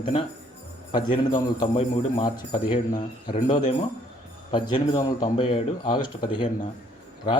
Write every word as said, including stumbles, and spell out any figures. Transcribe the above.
పద్దెనిమిది వందల తొంభై మూడు మార్చి పదిహేడున, రెండోదేమో పద్దెనిమిది వందల తొంభై ఏడు ఆగస్టు పదిహేనున.